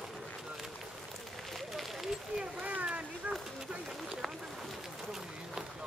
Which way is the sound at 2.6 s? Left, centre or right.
Right.